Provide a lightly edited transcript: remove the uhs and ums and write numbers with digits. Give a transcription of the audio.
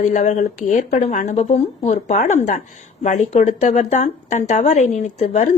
அதில் அவர்களுக்கு ஏற்படும் அனுபவமும் ஒரு பாடம்தான். வழி கொடுத்தவர்தான் தன் தவறை நினைத்து.